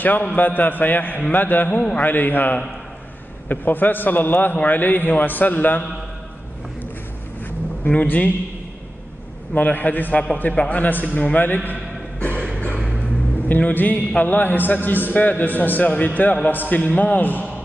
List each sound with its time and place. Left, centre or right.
0.0 s a man's voice: left
7.9 s a man's voice: left
9.5 s a man's voice: left
12.5 s music: left
13.6 s a man's voice: left